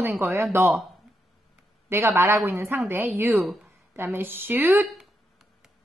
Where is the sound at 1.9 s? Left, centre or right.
Right.